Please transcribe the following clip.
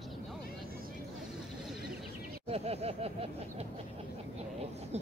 No.